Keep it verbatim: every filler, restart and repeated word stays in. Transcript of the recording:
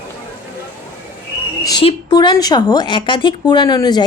শিবপুরাণ সহ একাধিক পুরাণ অনুযায়ী।